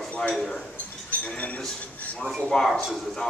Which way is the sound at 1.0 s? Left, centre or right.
Left.